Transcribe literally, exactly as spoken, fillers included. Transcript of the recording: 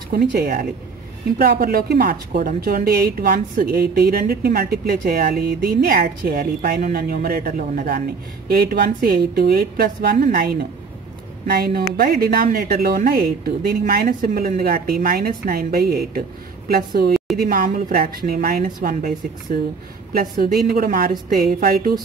మార్చుకుని చేయాలి. ఇంప్రాపర్లోకి మార్చుకోవడం. చూడండి, eight once eight, ఈ రెండింటిని మల్టిప్లై చేయాలి, దీన్ని యాడ్ చేయాలి పైన ఉన్న న్యూమరేటర్లో ఉన్నదాన్ని. Eight ones eight, eight plus one nine, nine by డినామినేటర్లో ఉన్న ఎయిట్, దీనికి మైనస్ సింబల్ ఉంది కాబట్టి minus nine by eight plus ఇది మామూలు fraction minus one by six plus దీన్ని కూడా మారిస్తే ఫైవ్ టూ.